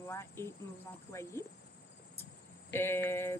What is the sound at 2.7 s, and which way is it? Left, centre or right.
Speech, centre.